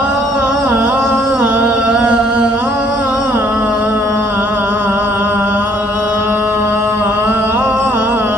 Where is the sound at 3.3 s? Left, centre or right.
Right.